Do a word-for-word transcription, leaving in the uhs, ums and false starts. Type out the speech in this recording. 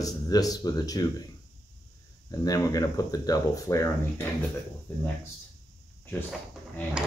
This with the tubing. And then we're gonna put the double flare on the end of it with the next just angle.